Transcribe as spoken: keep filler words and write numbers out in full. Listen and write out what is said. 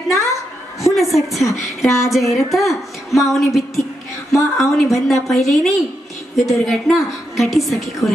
हुन सक्छ। र आज हेर त, म आउने बित्तिकै, म आउने भन्दा पहिले नै यो दुर्घटना घटिसकेको।